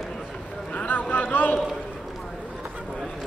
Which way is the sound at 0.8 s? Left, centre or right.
Left.